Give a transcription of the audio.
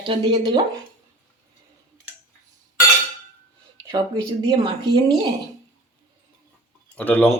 দিয়ে দিলাম, সব কিছু দিয়ে মাখিয়ে নিয়ে। ওটা লঙ্কা।